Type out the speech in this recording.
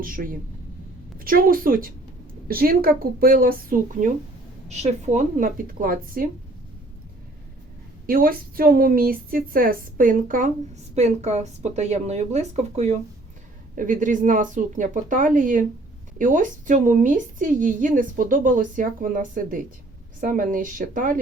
Іншої. В чому суть? Жінка купила сукню, шифон на підкладці. І ось в цьому місці це спинка, спинка з потаємною блискавкою, відрізна сукня по талії. І ось в цьому місці її не сподобалось, як вона сидить. Саме нижче талії.